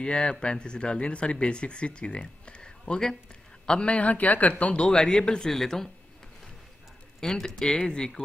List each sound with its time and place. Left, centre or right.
0.0 s a man's voice: centre
3.9 s speech: left
4.8 s speech: centre
7.2 s speech: centre